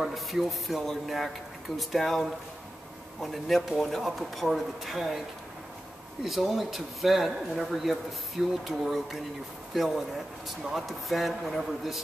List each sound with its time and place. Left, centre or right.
0.0 s speech: centre
6.2 s speech: centre